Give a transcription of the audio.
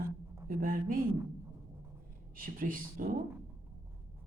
Über wen sprichst du?